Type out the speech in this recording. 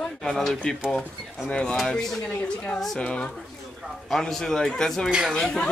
On other people, on their lives. We're even gonna get to go. So honestly, like, that's something that I learned from.